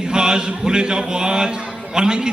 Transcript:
ইতিহাস ভুলে যাব আজ, আমি কি?